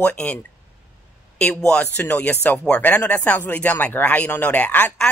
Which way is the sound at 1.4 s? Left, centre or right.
Centre.